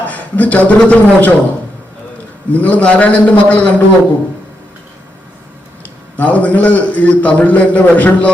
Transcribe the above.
ഇത് ചതുരത്തിൽ മോശമാണ്. നിങ്ങൾ നാരായണന്റെ മക്കളെ കണ്ടു നോക്കൂ. നാളെ നിങ്ങൾ ഈ തമിഴിലെ എന്റെ വേഷമില്ലാതെ.